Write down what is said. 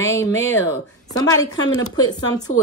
Main male. Somebody coming to put some to